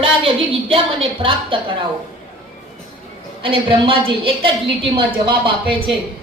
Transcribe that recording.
એવી વિદ્યા મને પ્રાપ્ત કરાવો. અને બ્રહ્માજી એક જ લીટીમાં જવાબ આપે છે.